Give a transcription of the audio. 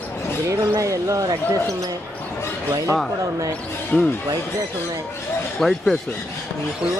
Green ఉన్నాయి, yellow, red face ఉన్నాయి, violet కూడా ఉన్నాయి, వైట్ ఫేస్ ఉన్నాయి. White face. Full.